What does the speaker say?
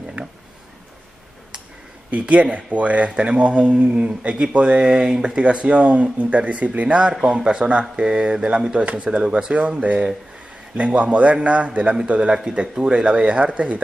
¿No? ¿Y quiénes? Pues tenemos un equipo de investigación interdisciplinar con personas del ámbito de ciencias de la educación, de lenguas modernas, del ámbito de la arquitectura y las bellas artes y